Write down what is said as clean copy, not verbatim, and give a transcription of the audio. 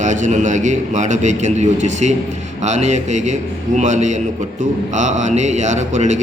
ರಾಜನನ್ನಾಗಿ ಮಾಡಬೇಕೆಂದು ಯೋಚಿಸಿ ಆನೆಯ ಕೈಗೆ ಹೂಮಾಲೆಯನ್ನು ಕೊಟ್ಟು ಆ ಆನೆ ಯಾರ ಕೊರಳಿಗೆ.